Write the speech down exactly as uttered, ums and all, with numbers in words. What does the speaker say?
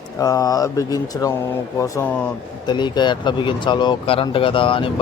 బిగించడం కోసం తెలియక ఎట్లా బిగించాలో, కరెంట్ కదా అని.